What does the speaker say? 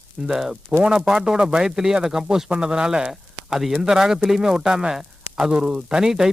இந்த போன பாட்டோட பயத்திலேயே அதை கம்போஸ் பண்ணதுனால அது எந்த ராகத்திலையுமே ஒட்டாம அது ஒரு தனி டைப்.